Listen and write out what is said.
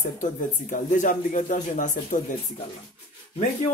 Asenptòt vètikal. Deja m te gentan jwenn asenptòt vètikal la. Men ki.